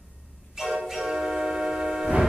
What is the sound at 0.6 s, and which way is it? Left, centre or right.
Music, centre.